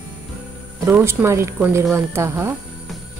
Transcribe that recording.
Roast ಮಾಡಿಟ್ಕೊಂಡಿರುವಂತಹ.